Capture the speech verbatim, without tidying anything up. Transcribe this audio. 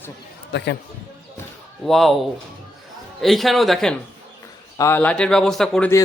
দেখেন, ওয়াও, এইখানেও দেখেন লাইটের ব্যবস্থা করে দিয়ে।